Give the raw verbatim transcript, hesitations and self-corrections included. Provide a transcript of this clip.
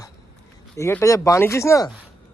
এই গেটটা যে বানিয়েছিস না।